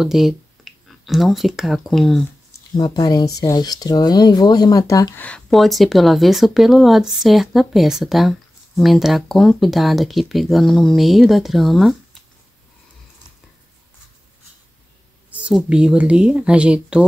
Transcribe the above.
Poder não ficar com uma aparência estranha. E vou arrematar, pode ser pelo avesso ou pelo lado certo da peça, tá? Vou entrar com cuidado aqui, pegando no meio da trama. Subiu ali, ajeitou.